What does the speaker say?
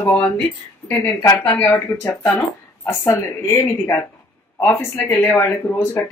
బాగుంది. అంటే నేను కడతాను కాబట్టి కూడా చెప్తాను, అస్సలు ఏమి ఇది కాదు. ఆఫీస్లోకి వెళ్ళే వాళ్ళకి రోజు కట్టే.